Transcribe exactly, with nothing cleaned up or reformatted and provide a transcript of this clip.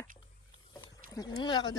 Mm, ako.